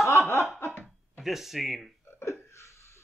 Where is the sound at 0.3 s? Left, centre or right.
Left.